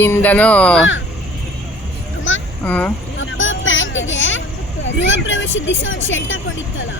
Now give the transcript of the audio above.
ಇಂದನೂ. ಅಮ್ಮ, ಅಪ್ಪ ಪ್ಯಾಂಟಿಗೆ ಗೃಹ ಪ್ರವೇಶದ ದಿವಸ ಒಂದು ಶರ್ಟ್ ಹಾಕೊಂಡಿತ್ತಲ್ಲ.